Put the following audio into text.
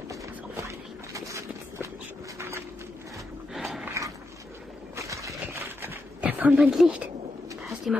Da vorne brennt Licht. Da ist jemand.